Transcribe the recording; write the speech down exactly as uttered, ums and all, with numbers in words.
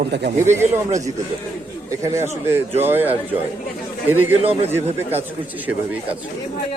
হেরে গেলেও আমরা জিতে যাবো। এখানে আসলে জয় আর জয়, হেরে গেলেও আমরা যেভাবে কাজ করছি সেভাবেই কাজ করব।